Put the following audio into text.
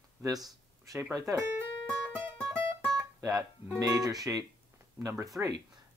This shape right there. That major shape number 3.